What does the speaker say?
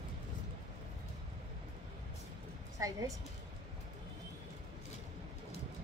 Size है इसमें।